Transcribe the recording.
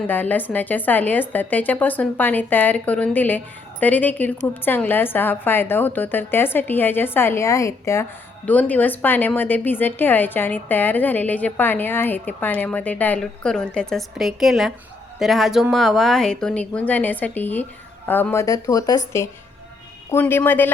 लसणाच्या साली असतात त्याच्यापासून पाणी तयार करून दिले तरी देखील खूप चांगला असा हा फायदा होतो. तर त्यासाठी ह्या ज्या साली आहेत त्या 2 दिवस पाण्यामध्ये भिजत ठेवायच्या आणि तयार झालेले जे पाणी आहे ते पाण्यामध्ये डायल्यूट करून त्याचा स्प्रे केला तर हा जो मावा आहे तो निघून जाण्यासाठीही मदत होत असते. कुंडीमध्ये.